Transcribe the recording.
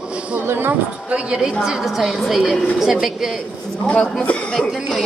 Kollarından tutup böyle yere ittirdi teyzeyi. Şey bekle, kalkmasını beklemiyor.